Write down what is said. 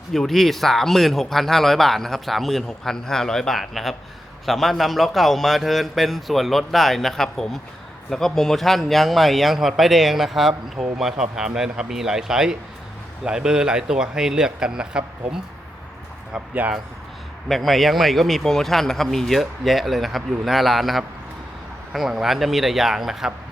อยู่ที่ 36,500 บาทนะครับ 36,500 บาทนะครับ สามารถนำล้อเก่ามา turn เป็นส่วนลดได้นะครับผม แล้วก็โปรโมชั่นยางใหม่ยางถอดป้ายแดงนะครับ โทรมาสอบถามได้นะครับ มีหลายไซส์ หลายเบอร์หลายตัวให้เลือกกันนะครับผม นะครับยาง แม็กใหม่ยางใหม่ก็มีโปรโมชั่นนะครับ มีเยอะแยะเลยนะครับ อยู่หน้าร้านนะครับ ข้างหลังร้านจะมีแต่ยางนะครับ